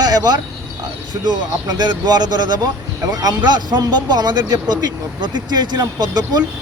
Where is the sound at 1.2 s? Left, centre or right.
Right.